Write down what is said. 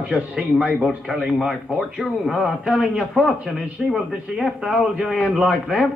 You see, Mabel's telling my fortune. Oh, telling your fortune, is she? Well, does she have to hold your hand like that?